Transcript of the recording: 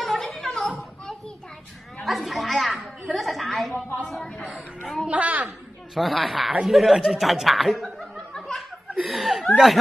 啊，是菜菜呀，可能菜菜。妈。穿鞋鞋嘅，是菜菜。